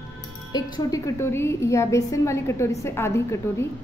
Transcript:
एक छोटी कटोरी या बेसन वाली कटोरी से आधी कटोरी।